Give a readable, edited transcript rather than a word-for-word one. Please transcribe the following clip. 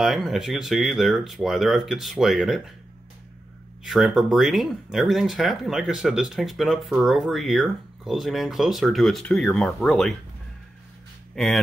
As you can see there, it's why there I get sway in it. Shrimp are breeding. Everything's happy. Like I said, this tank's been up for over a year, closing in closer to its 2-year mark, really. And